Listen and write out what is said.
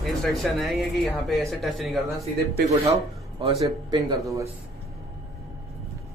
Instruction है ये कि यहाँ पे ऐसे टच नहीं करना, सीधे पिक उठाओ और इसे पिन कर दो बस।